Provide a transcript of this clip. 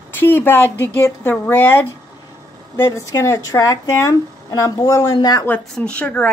Tea bag to get the red that it's going to attract them. And I'm boiling that with some sugar.